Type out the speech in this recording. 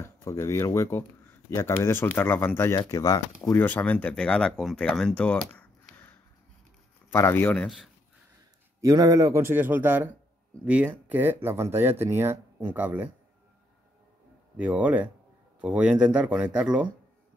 Porque vi el hueco y acabé de soltar la pantalla, que va curiosamente pegada con pegamento para aviones. Y una vez lo conseguí soltar, vi que la pantalla tenía un cable. Digo: "Ole, pues voy a intentar conectarlo".